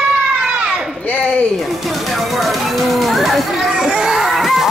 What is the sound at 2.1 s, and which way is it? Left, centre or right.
Speech, centre.